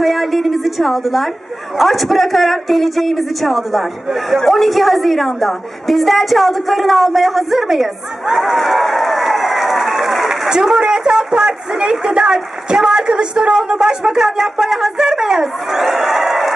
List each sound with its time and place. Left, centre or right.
0.0 s a woman's voice: centre
8.4 s a sound: centre
10.6 s a woman's voice: centre
15.3 s speech: centre